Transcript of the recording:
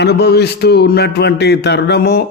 అనుభవిస్తూ ఉన్నటువంటి తరుణము.